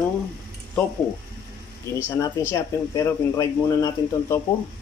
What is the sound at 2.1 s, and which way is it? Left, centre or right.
Speech, centre.